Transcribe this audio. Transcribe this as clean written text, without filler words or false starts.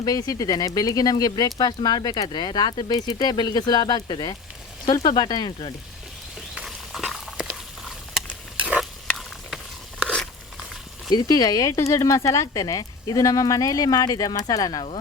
ಬೇಯಿಸಿಟ್ಟಿದ್ದೇನೆ. ಬೆಳಿಗ್ಗೆ ನಮಗೆ ಬ್ರೇಕ್ಫಾಸ್ಟ್ ಮಾಡಬೇಕಾದ್ರೆ ರಾತ್ರಿ ಬೇಯಿಸಿಟ್ಟರೆ ಬೆಳಿಗ್ಗೆ ಸುಲಭ ಆಗ್ತದೆ. ಸ್ವಲ್ಪ ಬಟಾಣಿ ಉಂಟು ನೋಡಿ. ಇದಕ್ಕೀಗ A to Z masala ಹಾಕ್ತೇನೆ. ಇದು ನಮ್ಮ ಮನೆಯಲ್ಲಿ ಮಾಡಿದ ಮಸಾಲ ನಾವು.